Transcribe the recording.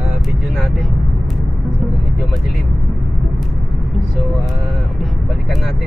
Video natin. So medyo madilim. So okay, balikan natin.